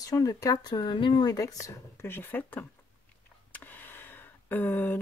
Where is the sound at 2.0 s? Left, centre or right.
Left.